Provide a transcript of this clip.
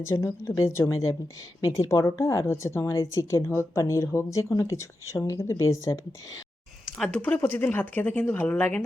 জন্য কিন্তু বেশ জমে যাবে। মেথির পরোটা আর হচ্ছে তোমার এই চিকেন হোক, পানির হোক, যে কোনো কিছুর সঙ্গে কিন্তু বেশ যাবে। আর দুপুরে প্রতিদিন ভাত খেতে কিন্তু ভালো লাগে না।